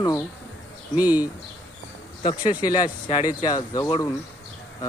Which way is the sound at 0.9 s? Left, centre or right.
Centre.